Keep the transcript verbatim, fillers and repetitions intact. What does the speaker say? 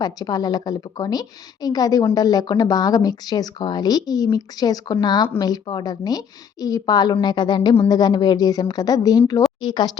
పచ్చి పాలలో కలుపుకొని ఇంకా అది ఉండలు లేకుండా బాగా మిక్స్ చేసుకోవాలి. ఈ మిక్స్ చేసుకున్న మిల్క్ పౌడర్ని ఈ పాలు ఉన్నాయి కదండి, ముందుగానే వేడి చేసాం కదా, దీంట్లో ఈ కస్టర్డ్.